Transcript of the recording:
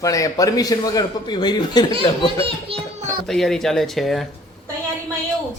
પણ એ પરમિશન વગર પપ્પી ભરી હોય ને એટલે તૈયારી ચાલે છે. તૈયારીમાં એવું.